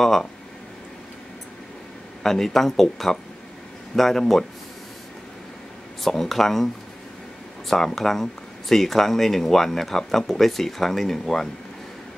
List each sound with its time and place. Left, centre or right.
0.0 s speech: centre
2.2 s speech: centre
6.0 s speech: centre